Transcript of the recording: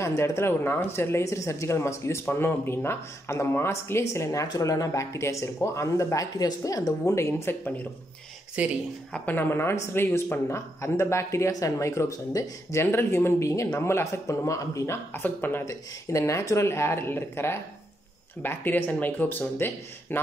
அந்த இடத்துல ஒரு நான் sterilised surgical mask use பண்ணோம் அப்படின்னா அந்த மாஸ்க்லேயே சில நேச்சுரலான பாக்டீரியாஸ் இருக்கும். அந்த பாக்டீரியாஸ் போய் அந்த வூண்டை இன்ஃபெக்ட் பண்ணிடும். சரி, அப்போ நம்ம நான் ஸ்டெரிலை யூஸ் பண்ணால் அந்த bacterias and microbes வந்து ஜென்ரல் ஹியூமன் பீயிங்கை நம்மளை அஃபெக்ட் பண்ணுமா அப்படின்னா அஃபெக்ட் பண்ணாது. இந்த நேச்சுரல் ஏரில் இருக்கிற bacterias and microbes வந்து